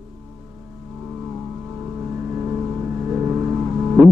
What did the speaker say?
In